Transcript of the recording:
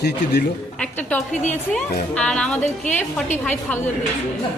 কি কি দিল? একটা ট্রফি দিয়েছে আর আমাদেরকে 45,000 দিয়েছে।